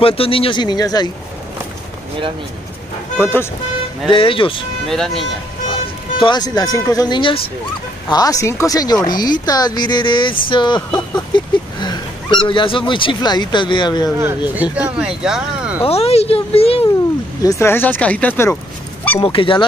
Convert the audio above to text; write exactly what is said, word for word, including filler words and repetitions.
¿Cuántos niños y niñas hay? Mira, niña. ¿Cuántos? Mira, de ellos. Mira, niña. ¿Todas las cinco son niñas? Sí. Ah, cinco señoritas, miren eso. Pero ya son muy chifladitas, vea, vea, vea, vea. Dígame ya. Ay, Dios mío. Les traje esas cajitas, pero como que ya las